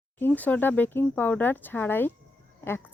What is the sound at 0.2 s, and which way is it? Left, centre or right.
Speech, centre.